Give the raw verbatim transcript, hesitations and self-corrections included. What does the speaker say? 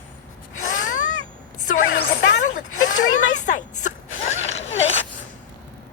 Soaring into battle with victory in my sights.